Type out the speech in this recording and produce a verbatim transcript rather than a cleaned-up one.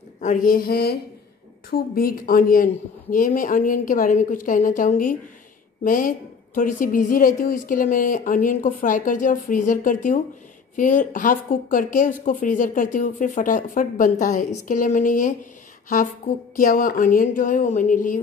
और ये है to big onion. ये मैं ऑनियन के बारे में कुछ कहना चाहूँगी। मैं थोड़ी सी बिज़ी रहती हूँ, इसके लिए मैं ऑनियन को फ्राई करती हूँ और फ्रीज़र करती हूँ, फिर हाफ कुक करके उसको फ्रीज़र करती हूँ, फिर फटाफट बनता है। इसके लिए मैंने ये हाफ कुक किया हुआ ऑनियन जो है वो मैंने ली।